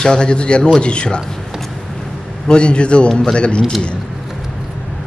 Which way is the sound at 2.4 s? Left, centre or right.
Left.